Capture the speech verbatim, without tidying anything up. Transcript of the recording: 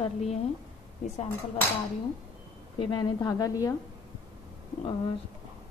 कर लिए हैं, ये सैंपल बता रही हूँ। फिर मैंने धागा लिया और।